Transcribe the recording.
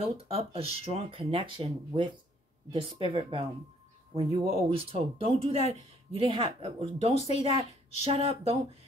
Built up a strong connection with the spirit realm. When you were always told, don't do that, you didn't have, don't say that, shut up, don't.